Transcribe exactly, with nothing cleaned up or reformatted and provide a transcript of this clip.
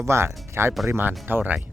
ว่าใช้ปริมาณเท่าไหร่